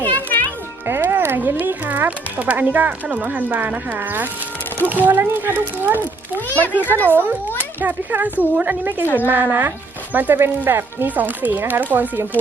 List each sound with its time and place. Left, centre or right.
0.0 s music: left
0.9 s music: right
1.5 s speech: right
6.5 s a child's voice: left
7.8 s speech: right
10.7 s speech: right
11.0 s speech: right